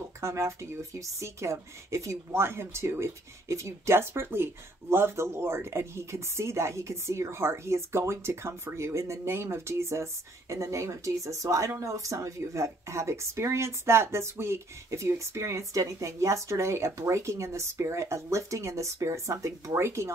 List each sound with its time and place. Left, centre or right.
0.2 s a woman's voice: right